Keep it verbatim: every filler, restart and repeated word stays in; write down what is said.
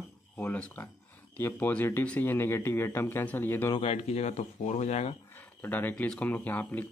Whole square. तो ये positive से ये नेगेटिव, ये टर्म कैंसिल, ये दोनों को ऐड कीजिएगा तो फोर हो जाएगा। तो डायरेक्टली इसको हम लोग यहाँ पे लिख।